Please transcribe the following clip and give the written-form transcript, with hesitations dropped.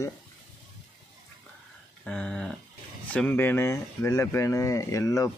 செம்பேனு, வெள்ளைப்பேனு, yellow.